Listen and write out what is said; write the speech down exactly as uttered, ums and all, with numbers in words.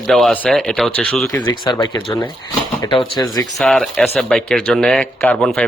দেওয়া আছে। এটা হচ্ছে সুজুকি জিক্সার বাইকের জন্য, এটা হচ্ছে জিক্সার এস এফ বাইকের জন্য কার্বন ফাইবার।